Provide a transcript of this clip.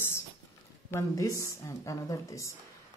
One this and another this.